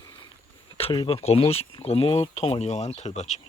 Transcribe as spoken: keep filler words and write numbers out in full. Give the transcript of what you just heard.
털밭, 고무, 고무통을 이용한 털밭입니다.